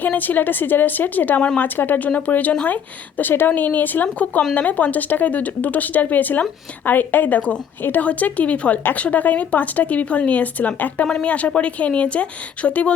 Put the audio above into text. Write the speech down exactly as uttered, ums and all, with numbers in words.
এখানে ছিল একটা সিজারের সেট, যেটা আমার মাছ কাটার জন্য প্রয়োজন হয়, তো সেটাও নিয়ে নিয়েছিলাম খুব কম দামে, পঞ্চাশ টাকায় দুটো সিজার পেয়েছিলাম। আর এই দেখো, এটা হচ্ছে কিবি ফল, একশো টাকায় আমি পাঁচটা কিবি ফল নিয়ে এসেছিলাম। একটা আমার মেয়ে আসার পরে খেয়ে নিয়েছে। সত্যি বলতে।